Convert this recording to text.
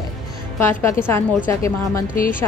भाजपा किसान मोर्चा के महामंत्री।